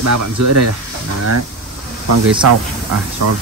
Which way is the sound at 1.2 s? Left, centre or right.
Right.